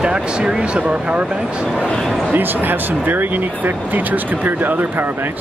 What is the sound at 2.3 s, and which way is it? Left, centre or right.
Speech, right.